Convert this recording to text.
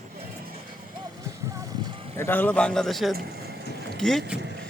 এটা হলো বাংলাদেশের কি?